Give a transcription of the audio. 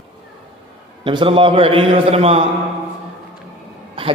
നബി സല്ലല്ലാഹു അലൈഹി വസല്ലമ.